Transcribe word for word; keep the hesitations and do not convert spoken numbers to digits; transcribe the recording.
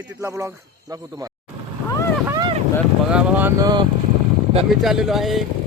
तिथला ब्लॉग दाखवतो तुम्हाला. तर बघा भावांनो, आम्ही चाललेलो आहे.